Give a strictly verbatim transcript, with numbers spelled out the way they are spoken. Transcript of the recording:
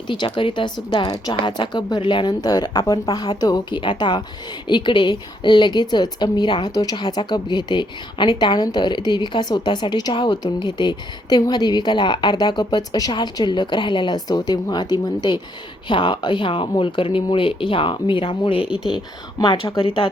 तिच्याकरिता सुद्धा चहाचा कप भरल्यानंतर आपण पाहतो की आता इकडे लगेचच मीरा तो चहाचा कप घेते आणि त्यानंतर देविका स्वतःसाठी चहा ओतून घेते. तेव्हा देविकाला अर्धा कपच चहा शिल्लक राहिलेला असतो. तेव्हा ती म्हणते, ह्या ह्या मोलकरणीमुळे, ह्या मीरामुळे इथे माझ्याकरिता.